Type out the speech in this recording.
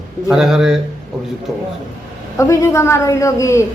কারে কারে অভিযুক্ত করছে? অভিযোগ আমার হইল কি।